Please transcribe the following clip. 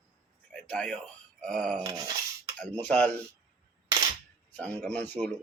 Kain tayo. Almusal. Saan ka man sulok.